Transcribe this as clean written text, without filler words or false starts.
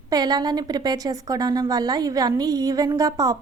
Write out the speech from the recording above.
పేలాలని prepare చేసుకోవడం వల్ల ఇవి అన్నీ ఈవెన్గా పాప్.